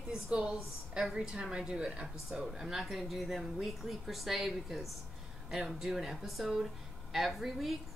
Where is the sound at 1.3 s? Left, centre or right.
Centre.